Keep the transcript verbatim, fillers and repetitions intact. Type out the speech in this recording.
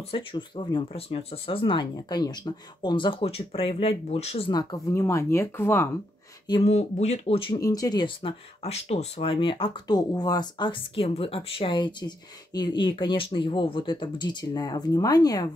Чувства, в нем проснется сознание, конечно. Он захочет проявлять больше знаков внимания к вам. Ему будет очень интересно, а что с вами, а кто у вас, а с кем вы общаетесь. И, и конечно, его вот это бдительное внимание.